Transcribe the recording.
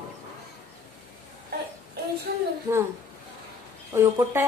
হ্যাঁ, ওই ওপরটায়।